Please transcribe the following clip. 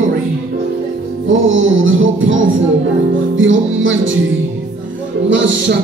Glory. Oh, the all powerful, the Almighty. Masha.